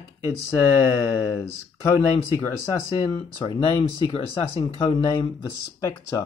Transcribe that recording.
It says codename Secret Assassin, sorry, name Secret Assassin, codename The Spectre.